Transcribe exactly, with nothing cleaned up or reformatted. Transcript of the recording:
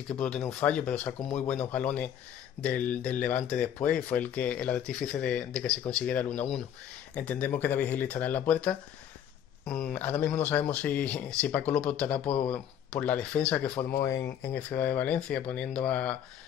Que pudo tener un fallo, pero sacó muy buenos balones del, del Levante después y fue el que el artífice de, de que se consiguiera el uno a uno. Entendemos que David Gil estará en la puerta. Mm, ahora mismo no sabemos si, si Paco López optará por, por la defensa que formó en, en el Ciudad de Valencia, poniendo a,